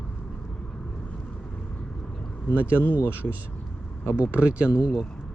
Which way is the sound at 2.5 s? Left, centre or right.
Left.